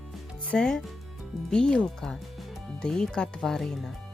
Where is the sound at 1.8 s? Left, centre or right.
Centre.